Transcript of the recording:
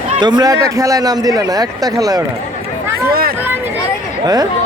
তোমরা একটা খেলায় নাম দিলে না, একটা খেলায় ওরা। হ্যাঁ।